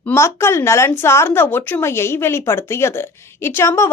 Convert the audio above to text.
மக்கள் நலன் சார்ந்த ஒற்றுமையை வெளிப்படுத்தியது. இச்சம்பவம்.